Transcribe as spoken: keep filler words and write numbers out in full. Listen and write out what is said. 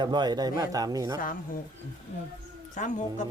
ยบร้อยได้มาตามนี้เนาะ สามหก สามหกกับ